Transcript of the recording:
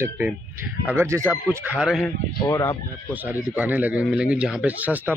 सकते हैं। अगर जैसे आप कुछ खा रहे हैं और आपको सारी दुकानें लगे मिलेंगी जहाँ पे सस्ता।